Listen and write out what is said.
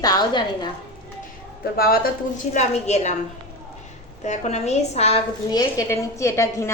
তাও জানি না। তোর বাবা তো তুলছিল, আমি গেলাম। তো এখন আমি শাক ধুয়ে কেটে নিচ্ছি। এটা ঘিনা।